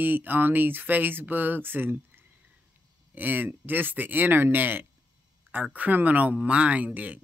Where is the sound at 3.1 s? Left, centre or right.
Right.